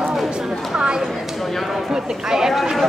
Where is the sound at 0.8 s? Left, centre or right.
Centre.